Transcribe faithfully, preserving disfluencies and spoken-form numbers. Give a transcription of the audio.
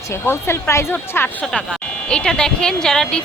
Wholesale price হচ্ছে আটশো টাকা। এটা দেখেন, যারা।